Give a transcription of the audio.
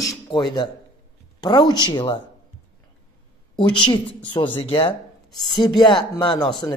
Qo'ydi. Проучила. Учить so'ziga себя ma'nosini.